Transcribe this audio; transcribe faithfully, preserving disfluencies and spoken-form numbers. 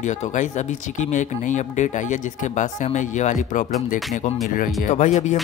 तो गाइस अभी चिकी में एक नई अपडेट आई है जिसके बाद से हमें ये वाली प्रॉब्लम देखने को मिल रही है। तो भाई अभी हम।